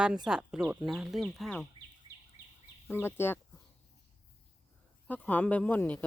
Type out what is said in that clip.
านสะไปโลดนะลืมข้าว มันบ่แจก ผักหอมใบม่อนนี่ก็